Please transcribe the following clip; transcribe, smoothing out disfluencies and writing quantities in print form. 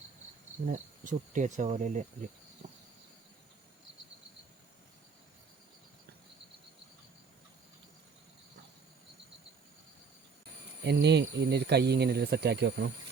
ഇങ്ങനെ ചുട്ടി വെച്ച പോലെ. ഇനി ഇതിന്റെ ഒരു കൈ ഇങ്ങനെ സെറ്റാക്കി വെക്കണം.